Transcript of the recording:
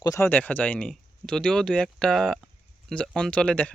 কোথাও দেখা যায়নি, যদিও দু একটা অঞ্চলে দেখা।